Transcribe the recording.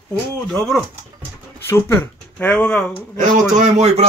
U, dobro. Super. Evo ga. Evo, to je moj brat.